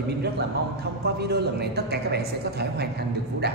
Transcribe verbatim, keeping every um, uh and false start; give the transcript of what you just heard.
Mình rất là mong thông qua video lần này tất cả các bạn sẽ có thể hoàn thành được vũ đạo.